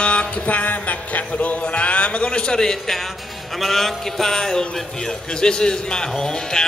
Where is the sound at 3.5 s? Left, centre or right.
Centre.